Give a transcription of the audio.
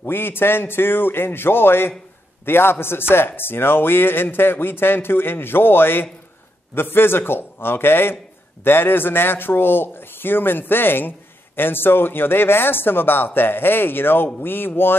We tend to enjoy the opposite sex. You know, we tend to enjoy the physical, okay? That is a natural human thing. And so, they've asked him about that. Hey, we want